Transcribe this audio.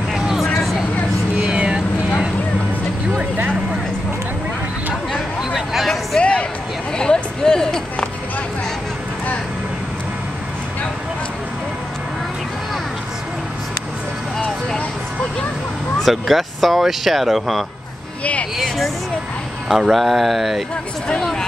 Yeah. You were in that one. No, you went That looks good. Yeah. It looks good. So Gus saw his shadow, huh? Yes. Sure did. All right.